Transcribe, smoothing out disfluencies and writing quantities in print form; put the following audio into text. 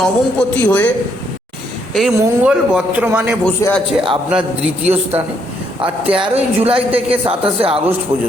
নবমপতি হয়ে এই মঙ্গল বর্তমানে বসে আছে আপনার দ্বিতীয় স্থানে। আর 13ই জুলাই থেকে 27শে আগস্ট পর্যন্ত।